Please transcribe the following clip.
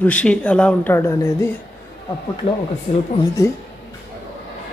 ఋషి ఎలా ఉంటాడు అనేది అప్పట్లో ఒక శిల్పం ఇది.